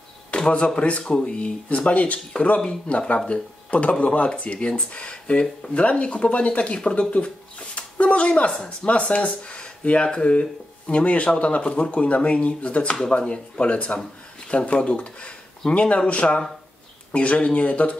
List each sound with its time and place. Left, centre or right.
0.3 s a sound: left
0.7 s speech: left
2.6 s speech: left
3.3 s speech: left
6.8 s speech: left